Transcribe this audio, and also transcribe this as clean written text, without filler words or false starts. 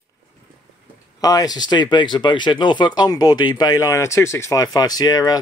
Hi, this is Steve Biggs of Boatshed Norfolk on board the Bayliner 2655 Sierra.